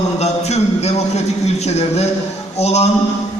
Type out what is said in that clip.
Tüm demokratik ülkelerde olan.